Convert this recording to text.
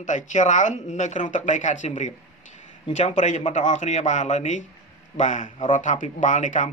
តែច្រើននៅក្នុងទឹកដីខេត្តសៀមរាប។ អញ្ចឹងប្រិយមិត្តទាំងអស់គ្នា បាទ ឥឡូវនេះ បាទ រដ្ឋាភិបាលនៃកម្